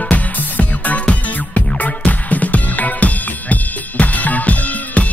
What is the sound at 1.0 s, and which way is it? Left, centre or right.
Music, left.